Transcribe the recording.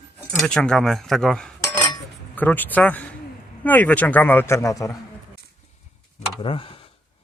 Wyciągamy tego króćca. No i wyciągamy alternator. Dobra.